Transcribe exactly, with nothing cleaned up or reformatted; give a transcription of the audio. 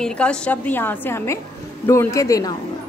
का शब्द यहाँ से हमें ढूंढ के देना होगा।